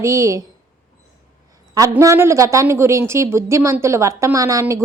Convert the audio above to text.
అజ్ఞానులు గతాన్ని గురించి, బుద్ధిమంతులు వర్తమానాన్ని.